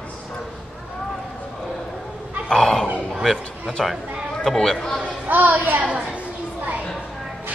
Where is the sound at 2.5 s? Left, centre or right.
Centre.